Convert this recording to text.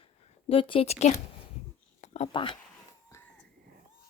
До течки. Опа.